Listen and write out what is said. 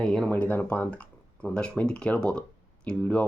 ಏನು ಮಾಡಿದಾನಪ್ಪ ಅಂತ ಒಂದಷ್ಟು ಮಂದಿ ಕೇಳ್ಬೋದು. ಈ ವಿಡಿಯೋ.